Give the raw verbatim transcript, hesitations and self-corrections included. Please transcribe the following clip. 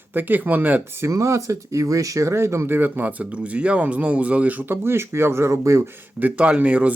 Таких монет сімнадцять і вище грейдом дев'ятнадцять, друзі. Я вам знову залишу табличку, я вже робив детальний розбір.